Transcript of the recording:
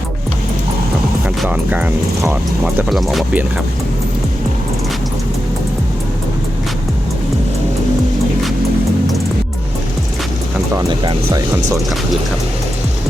ขั้นตอนการถอดมอเตอร์พัดลมออกมาเปลี่ยนครับ ขั้นตอนในการใส่คอนโซลกลับคืนครับ